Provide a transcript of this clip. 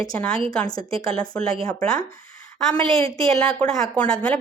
ಚೆನ್ನಾಗಿ ಕಾಣಿಸುತ್ತೆ ಕಲರ್ಫುಲ್ಲಾಗಿ ಹಪ್ಪಳ. ಆಮೇಲೆ ಈ ರೀತಿ ಎಲ್ಲ ಕೂಡ ಹಾಕ್ಕೊಂಡಾದ್ಮೇಲೆ.